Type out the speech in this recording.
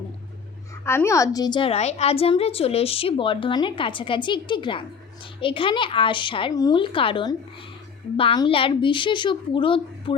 আমি অদ্রিজা রায়। আজ আমরা চলে এসেছি বর্ধমানের কাছাকাছি একটি গ্রাম। এখানে আসার মূল কারণ বাংলার বিশেষ ও।